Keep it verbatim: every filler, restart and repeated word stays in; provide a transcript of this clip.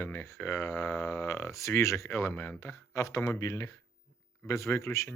Е, свіжих елементах автомобільних, без виключення.